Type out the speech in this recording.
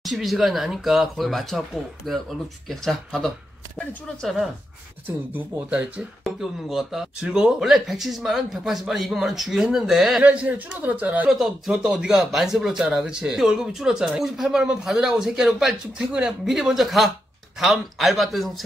52시간이 아니까 거기 맞춰갖고 내가 월급 줄게. 자, 받아. 빨리 줄었잖아. 하여튼 누구 뽑았다 했지? 밖에 없는 것 같다. 즐거워? 원래 170만원, 180만원, 200만원 주기로 했는데 일하는 시간이 줄어들었잖아. 줄었다고 들었다고 네가 만세 불렀잖아. 그치? 월급이 줄었잖아. 58만원만 받으라고 새끼야라고 빨리 좀 퇴근해. 미리 먼저 가. 다음 알바 때.